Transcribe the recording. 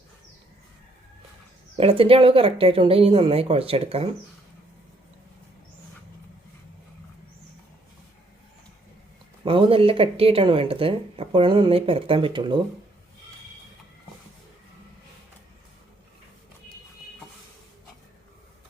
വെള്ളത്തിന്റെ അളവ് കറക്റ്റായിട്ടുണ്ട്. ഇനി നന്നായി കുഴച്ചെടുക്കാം. മാവ് നല്ല കട്ടിയായിട്ടാണ് വേണ്ടത്, അപ്പോഴാണ് നന്നായി പരത്താൻ പറ്റുള്ളൂ.